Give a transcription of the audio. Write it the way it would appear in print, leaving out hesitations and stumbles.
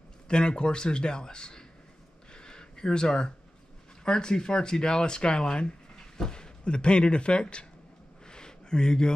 Then, of course, there's Dallas. Here's our artsy-fartsy Dallas skyline with a painted effect. There you go.